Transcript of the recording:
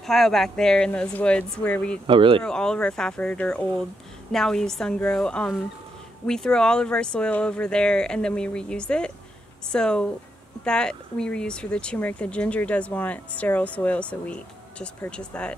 Pile back there in those woods where we throw all of our Fafard or old, now we use Sungrow. We throw all of our soil over there and then we reuse it. So that we reuse for the turmeric. The ginger does want sterile soil, so we just purchase that.